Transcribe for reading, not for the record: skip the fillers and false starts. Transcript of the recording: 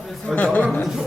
아니, 나랑.